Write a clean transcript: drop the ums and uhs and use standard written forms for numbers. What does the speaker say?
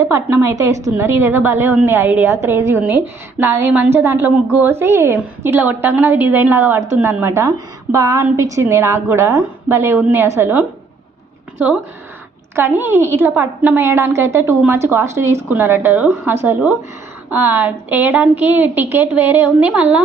పట్నం అయితే వేస్తున్నారు. ఇదేదో భలే ఉంది ఐడియా, క్రేజీ ఉంది. నాది మంచిగా దాంట్లో ముగ్గు పోసి ఇట్లా కొట్టంగానే అది డిజైన్ లాగా పడుతుంది అనమాట. బాగా అనిపించింది నాకు కూడా, భలే ఉంది అసలు. సో కానీ ఇట్లా పట్నం వేయడానికి అయితే too much cost తీసుకున్నారట అసలు. వేయడానికి టికెట్ వేరే ఉంది మళ్ళీ.